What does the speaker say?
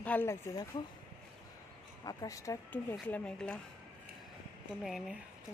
ভাল লাগছে দেখো, আকাশটা একটু মেঘলা মেঘলা, কোনো এনে।